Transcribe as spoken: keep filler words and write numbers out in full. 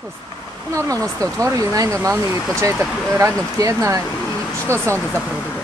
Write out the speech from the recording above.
Normalno ste otvorili, najnormalniji početak radnog tjedna i što se onda zapravo dogodilo?